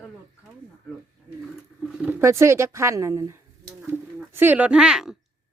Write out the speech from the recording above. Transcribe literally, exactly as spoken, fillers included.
รถเขาน่ะรถอันนี้ เพิ่นซื้อจักพันนั่นน่ะ นั่นน่ะนั่นน่ะ ซื้อรถห้าง